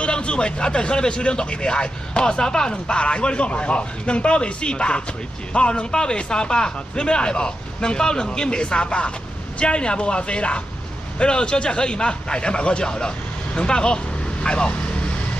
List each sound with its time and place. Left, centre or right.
0.0 s a man's voice: left